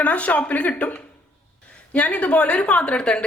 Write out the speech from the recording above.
ഷോപ്പിൽ കിട്ടും. ഞാൻ ഇതുപോലെ ഒരു പാത്രം എടുത്തിട്ടുണ്ട്.